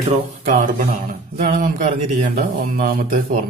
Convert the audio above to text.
Hydro carbon ആണ്. ഇതാണ് നമുക്ക് അറിഞ്ഞിരിക്കേണ്ട ഒന്നാമത്തെ ഫോർമുല.